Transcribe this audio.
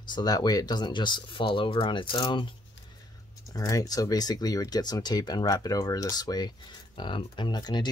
so that way it doesn't just fall over on its own. Alright, so basically you would get some tape and wrap it over this way. I'm not going to do